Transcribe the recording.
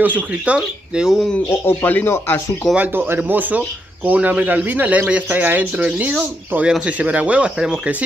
Suscriptor de un opalino azul cobalto hermoso con una hembra albina. La hembra ya está ahí adentro del nido. Todavía no sé si verá huevo, esperemos que sí.